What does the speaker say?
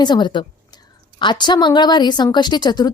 समर्थ. आजच्या मंगळवारी संकष्टी चतुर्थी.